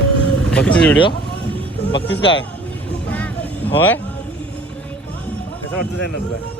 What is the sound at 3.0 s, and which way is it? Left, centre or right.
Vehicle, centre.